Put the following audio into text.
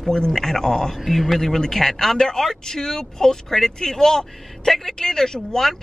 Spoiling at all. You really, really can't. There are two post-credit scenes. Well, technically there's one.